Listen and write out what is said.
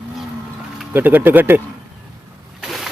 കെട്ട് കെട്ട് കെട്ട്.